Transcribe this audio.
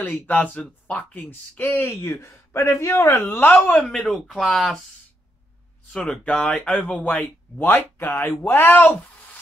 Doesn't fucking scare you. But if you're a lower middle class sort of guy, overweight white guy, well,